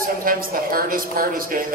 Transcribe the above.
Sometimes the hardest part is getting